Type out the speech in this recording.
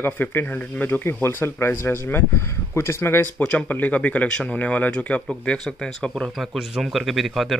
1500 में, जो कि wholesale price range में। कुछ इसमें गाइस पोचमपल्ली का भी कलेक्शन होने वाला है, जो कि आप लोग देख सकते हैं। इसका पूरा मैं कुछ जूम करके भी दिखा दे रहा।